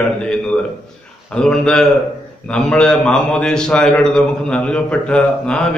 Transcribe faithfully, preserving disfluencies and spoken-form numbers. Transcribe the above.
ചെയ്യുന്നത്. അതുകൊണ്ട് നമ്മൾ മാമോദീസായിലൂടെ നമുക്ക് നൽകപ്പെട്ട ആ.